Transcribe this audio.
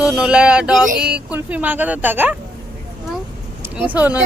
सोनूला doggy kulfi मागत होता का? सोनू.